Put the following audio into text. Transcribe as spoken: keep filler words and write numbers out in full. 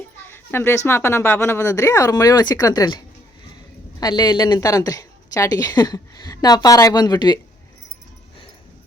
ನಮ್ಮ ರೇಷ್ಮಾ ಅಪ್ಪ, ನಮ್ಮ ಬಾಬಾನ ಬಂದದ್ರಿ. ಅವ್ರ ಮಳೆ ಒಳಗೆ ಸಿಕ್ರಂತ್ರಿ ಅಲ್ಲಿ. ಅಲ್ಲೇ ಇಲ್ಲೇ ನಿಂತಾರಂತ್ರಿ ಚಾಟಿಗೆ. ನಾವು ಪಾರಾಗಿ ಬಂದ್ಬಿಟ್ವಿ.